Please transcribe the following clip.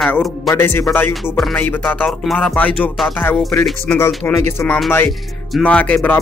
और बड़े से बड़ा यूट्यूबर नहीं बताता, और तुम्हारा भाई जो बताता है वो प्रेडिक्शन गलत होने की संभावनाएं ना के बराबर।